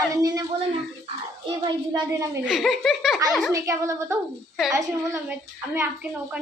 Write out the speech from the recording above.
अनन्या ने बोला ना, ए भाई झुला देना मेरे को। आयुष ने क्या बोला बताऊँ? आयुष ने बोला मैं आपके नौकर।